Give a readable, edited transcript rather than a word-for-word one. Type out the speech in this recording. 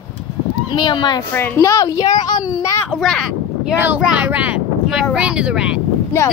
Me and my friend. No, you're a rat. You're a rat. My rat. My friend is a rat. No.